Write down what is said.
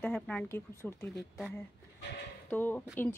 है, प्लांट की खूबसूरती देखता है। तो इन।